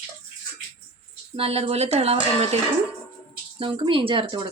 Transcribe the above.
നല്ലതുപോലെ തിള വരുമ്പോഴത്തേക്കും നമുക്ക് മീൻ ചേർത്ത് കൊടുക്കാം.